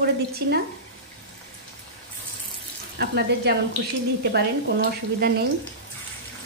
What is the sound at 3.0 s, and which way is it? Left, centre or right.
Speech, right.